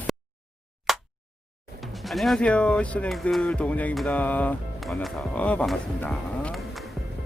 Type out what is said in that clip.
안녕하세요, 시청자님들, 도군장입니다. 만나서 반갑습니다.